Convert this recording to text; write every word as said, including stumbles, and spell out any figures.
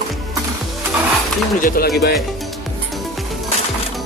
Ini lu jatuh lagi baik.